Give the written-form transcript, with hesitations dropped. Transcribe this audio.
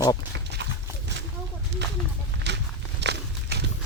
Op.